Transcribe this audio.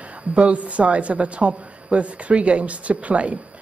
Both sides at the top with 3 games to play.